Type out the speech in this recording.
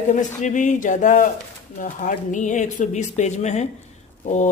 Chemistry भी ज़्यादा hard नहीं है, 120 पेज में है। और।